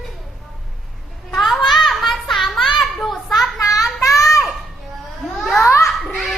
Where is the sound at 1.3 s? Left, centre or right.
Centre.